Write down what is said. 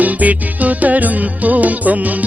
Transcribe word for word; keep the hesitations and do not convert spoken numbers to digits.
വിട്ടുതരും പൂങ്കൊമ്പ്.